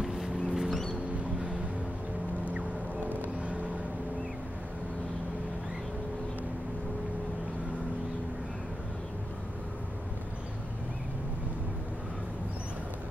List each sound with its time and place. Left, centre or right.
0.0 s vehicle: centre
3.3 s vehicle: right